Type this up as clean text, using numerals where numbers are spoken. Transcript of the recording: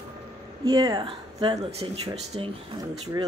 Yeah, that looks interesting. It looks really